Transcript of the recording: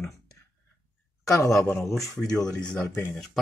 Kanala abone olur, videoları izler, beğenir.